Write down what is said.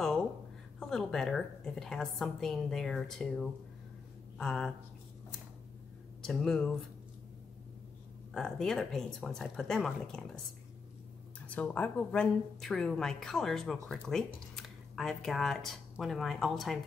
A little better if it has something there to move the other paints once I put them on the canvas. So I will run through my colors real quickly. I've got one of my all-time